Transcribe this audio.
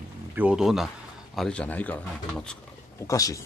平等なあれじゃないからね、ほんまおかしいです。